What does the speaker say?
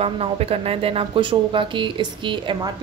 Now पे करना है। Then आपको शो होगा कि इसकी MRP।